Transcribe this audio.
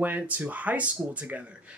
Went to high school together.